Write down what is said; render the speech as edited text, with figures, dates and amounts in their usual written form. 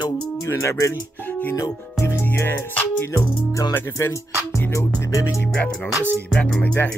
You are not ready, you know, give it the ass, you know, kinda like confetti, you know, the baby keep rapping on this, he rapping like that.